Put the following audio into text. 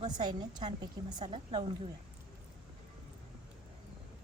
साईडने छानपैकी मसाला लावून घेऊया.